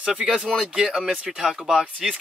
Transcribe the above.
So if you guys want to get a mystery tackle box, use